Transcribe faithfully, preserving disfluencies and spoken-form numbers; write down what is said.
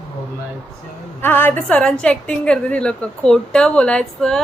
बोलायचं. हा, ते सरांची ऍक्टिंग करते ती लोक. खोटं बोलायचं.